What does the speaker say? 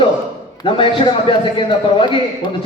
ನಮ್ಮ ಯಕ್ಷಗಾನ ಅಭ್ಯಾಸ ಕೇಂದ್ರ ಪರವಾಗಿ ಒಂದು.